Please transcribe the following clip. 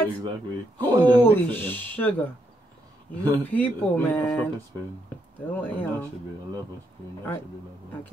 Exactly. Go on then, Holy sugar. You people, man. A proper spoon. Don't, you know. That should be a level spoon. That should be level. Okay.